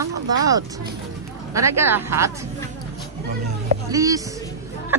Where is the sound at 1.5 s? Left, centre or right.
Centre.